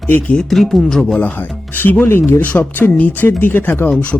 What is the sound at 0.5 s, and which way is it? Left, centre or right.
Speech, centre.